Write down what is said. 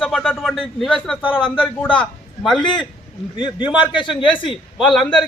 పడ్డటువంటి నివేశన స్థలాలందరికీ కూడా మళ్ళీ డిమార్కేషన్ చేసి వాళ్ళందరికీ.